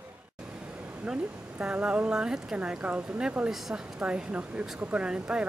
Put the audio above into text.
No niin, täällä ollaan hetken aikaa oltu Nepalissa, tai no yksi kokonainen päivä.